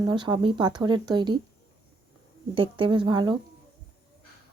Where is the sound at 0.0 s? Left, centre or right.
Centre.